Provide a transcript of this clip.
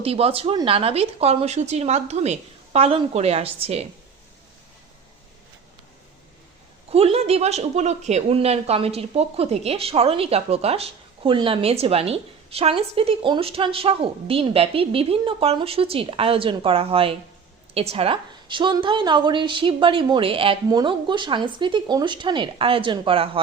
প্রতি বছর নানাবিধ কর্মসূচির মাধ্যমে পালন করে আসছে। খুলনা দিবস উপলক্ষে উন্নয়ন কমিটির পক্ষ থেকে স্মরণিকা প্রকাশ, খুলনা মেজবানি, সাংস্কৃতিক অনুষ্ঠান সহ দিনব্যাপী বিভিন্ন কর্মসূচির আয়োজন করা হয়। এছাড়া সন্ধ্যায় নগরীর শিববাড়ি মোড়ে এক মনোজ্ঞ সাংস্কৃতিক অনুষ্ঠানের আয়োজন করা হয়।